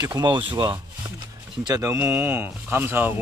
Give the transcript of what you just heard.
고마울 수가. 진짜 너무 감사하고.